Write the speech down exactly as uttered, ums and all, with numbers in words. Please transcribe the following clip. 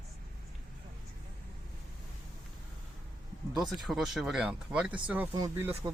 Досить хороший варіант. Вартість цього автомобіля складає